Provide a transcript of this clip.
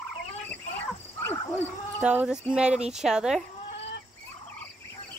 They're all just mad at each other.